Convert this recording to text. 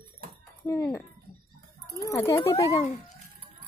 Ini, Nak. Hati-hati pegang.